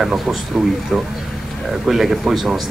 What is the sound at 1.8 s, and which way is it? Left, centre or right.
Speech, centre.